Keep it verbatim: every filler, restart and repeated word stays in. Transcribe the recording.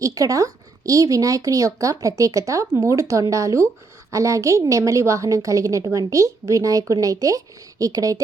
ఇక్కడ ఈ వినాయకుని యొక్క ప్రత్యేకత మూడు తొండాలు, అలాగే నెమలి వాహనం కలిగినటువంటి వినాయకుడిని అయితే ఇక్కడైతే.